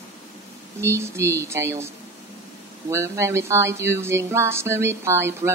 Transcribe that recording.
These details were verified using Raspberry Pi Pro.